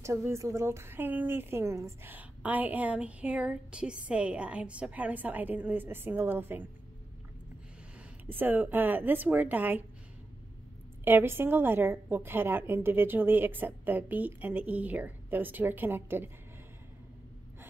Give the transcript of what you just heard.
To lose little tiny things. I am here to say I'm so proud of myself. I didn't lose a single little thing. So this word die, every single letter will cut out individually except the B and the E here. Those two are connected.